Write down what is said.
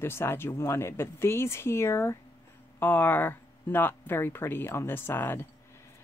Side you want it. But these here are not very pretty on this side.